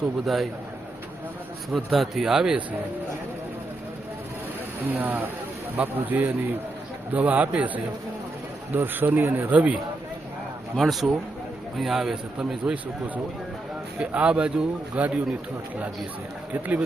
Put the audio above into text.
તો બધાય શ્રદ્ધાથી આવે છે. અહીંયા બાપુ જે એની દવા આપે છે. દર શનિ અને રવિ માણસો અહીંયા આવે છે. તમે જોઈ શકો છો કે આ બાજુ ગાડીઓની ઠઠ લાગી છે કેટલી.